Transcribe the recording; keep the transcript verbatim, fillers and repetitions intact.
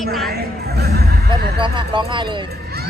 แล้วหนูก็ร้องไห้เลย